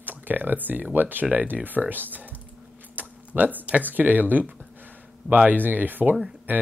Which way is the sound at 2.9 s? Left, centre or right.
Right.